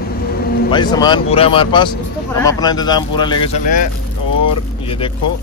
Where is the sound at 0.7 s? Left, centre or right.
Centre.